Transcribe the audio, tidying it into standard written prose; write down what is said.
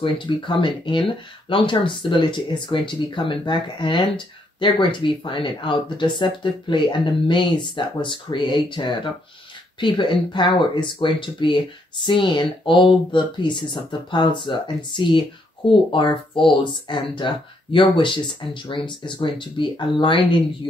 Going to be coming in. Long-term stability is going to be coming back, and they're going to be finding out the deceptive play and the maze that was created. People in power is going to be seeing all the pieces of the puzzle and see who are false, and your wishes and dreams is going to be aligning you.